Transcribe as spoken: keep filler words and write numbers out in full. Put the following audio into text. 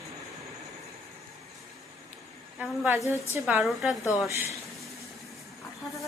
এখন বাজে হচ্ছে বারোটা দশ।